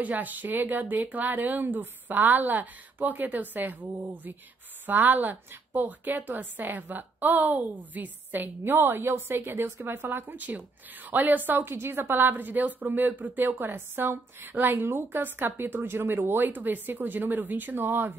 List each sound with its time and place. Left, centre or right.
0.0 s a woman's voice: right